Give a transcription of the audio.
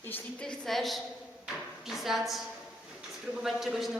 Jeśli ty chcesz pisać, spróbować czegoś nowego,